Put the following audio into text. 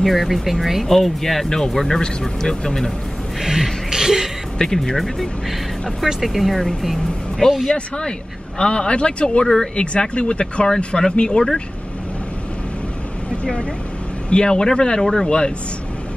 Hear everything, right? Oh yeah, no, we're nervous because we're filming a... They can hear everything? Of course they can hear everything. Oh yes, hi. I'd like to order exactly what the car in front of me ordered. What's your order? Yeah, whatever that order was.